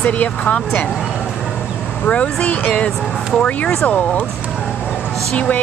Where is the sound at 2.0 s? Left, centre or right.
Left.